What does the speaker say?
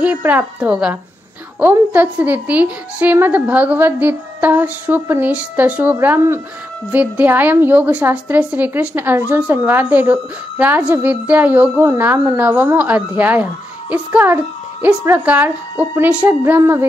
ही प्राप्त होगा। ओम तत्सदिति श्रीमद्भगवद्गीतासूपनिषत्सु ब्रह्म विद्यायां योगशास्त्रे श्री कृष्ण अर्जुन संवादे राजविद्या योगो नाम नवमो अध्याय। इसका अर्थ इस प्रकार उपनिषद ब्रह्म।